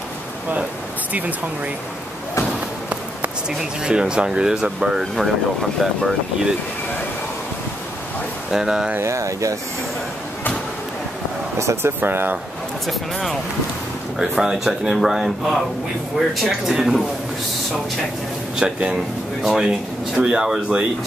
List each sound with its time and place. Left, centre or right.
3.4 s speech: centre
5.1 s speech: centre
8.5 s speech: centre
9.0 s speech: right
11.5 s speech: right
12.8 s speech: centre
14.3 s speech: centre
18.6 s speech: centre
20.2 s speech: centre
20.4 s speech: centre